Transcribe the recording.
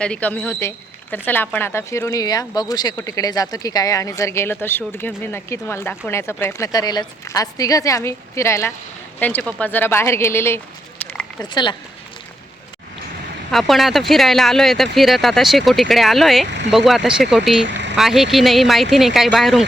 कधी कमी होते. तर चला, आपण आता फिरून येऊया, बघू शेकोटीकडे जातो की काय आणि जर गेलो तर शूट घेऊन मी नक्की तुम्हाला दाखवण्याचा प्रयत्न करेलच. आज तिघंच आहे आम्ही फिरायला, त्यांचे पप्पा जरा बाहेर गेलेले. तर चला, आपण आता फिरायला आलो आहे, तर फिरत आता शेकोटीकडे आलो आहे. बघू आता शेकोटी आहे की नाही माहिती नाही, काही बाहेरून.